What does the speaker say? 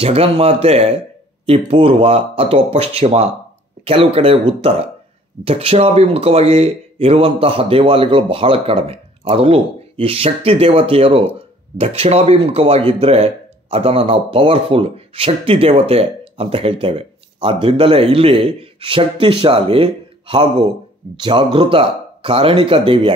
ಜಗನ್ಮಾತೆ ಈ ಪೂರ್ವ ಅಥವಾ ಪಶ್ಚಿಮ, ಕೆಲವು ಕಡೆ ಉತ್ತರ, ದಕ್ಷಿಣಾಭಿಮುಖವಾಗಿ ಇರುವಂತಹ ದೇವಾಲಯಗಳು ಬಹಳ ಕಡಿಮೆ. ಅದರಲ್ಲೂ ಈ ಶಕ್ತಿ ದೇವತೆಯರು ದಕ್ಷಿಣಾಭಿಮುಖವಾಗಿದ್ದರೆ ಅದನ್ನು ನಾವು ಪವರ್ಫುಲ್ ಶಕ್ತಿ ದೇವತೆ ಅಂತ ಹೇಳ್ತೇವೆ. ಆದ್ದರಿಂದಲೇ ಇಲ್ಲಿ ಶಕ್ತಿಶಾಲಿ ಹಾಗೂ ಜಾಗೃತ ಕಾರಣಿಕ ದೇವಿಯಾಗಿ.